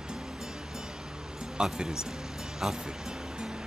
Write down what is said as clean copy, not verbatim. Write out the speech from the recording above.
Aferin sana. Aferin.